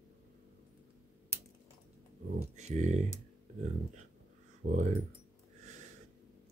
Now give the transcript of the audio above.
Okay, and 5.